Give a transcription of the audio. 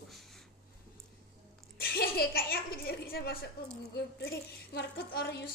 Kayaknya aku tidak bisa masuk ke Google Play Market or use.